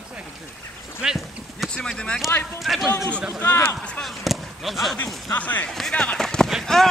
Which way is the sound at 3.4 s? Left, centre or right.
Left.